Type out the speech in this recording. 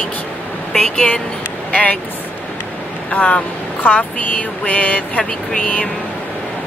Bacon, eggs, coffee with heavy cream.